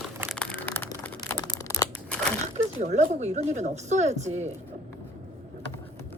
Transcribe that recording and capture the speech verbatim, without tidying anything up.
그럼 학교에서 연락 오고 이런 일은 없어야지.